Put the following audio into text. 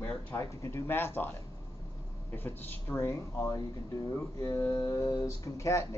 Numeric type, you can do math on it. If it's a string, all you can do is concatenate.